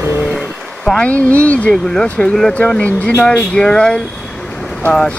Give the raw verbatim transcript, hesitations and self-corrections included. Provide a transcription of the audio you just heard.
পাইনি যেগুলো, সেগুলো হচ্ছে যেমন engine oil, gear oil.